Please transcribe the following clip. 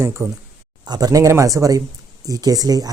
നിൽക്കുമെന്ന്. അപർണ ഇങ്ങനെ മനസ്സ് പറയും, ഈ കേസിൽ.